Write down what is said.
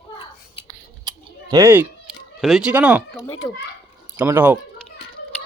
হেই, ফেলে দিচ্ছি কেন? টমেটো। টমেটো হোক।